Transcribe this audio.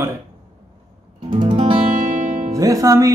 Δεν θα